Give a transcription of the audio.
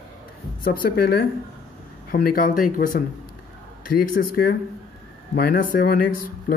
सबसे पहले हम निकालते हैं equation 3x² minus 7x plus।